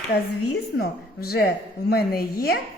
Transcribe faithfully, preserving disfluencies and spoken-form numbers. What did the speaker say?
Та, звісно, вже в мене є.